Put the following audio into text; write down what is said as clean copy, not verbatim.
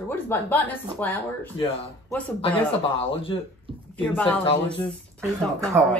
What is botanist is flowers? Yeah. What's a I guess a biologist. If you're a biologist, please don't come for me.